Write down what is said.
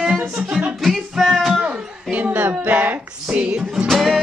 Can be found in the back seat.